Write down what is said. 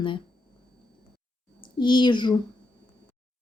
Їжу.